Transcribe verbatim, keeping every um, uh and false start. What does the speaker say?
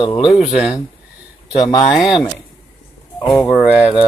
Losing to Miami over at uh,